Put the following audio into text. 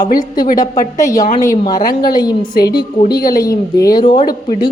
அவிழ்த்துவிடப்பட்ட யானை மரங்களையும் செடி கொடிகளையும் வேரோடு.